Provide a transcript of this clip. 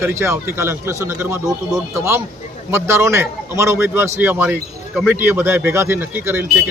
કરી છે. આવતીકાલે અંકલેશ્વર નગરમાં door to door તમામ મતદારોને અમારા ઉમેદવાર શ્રી, અમારી કમિટીએ બધાએ ભેગાથી નક્કી કરેલ છે કે.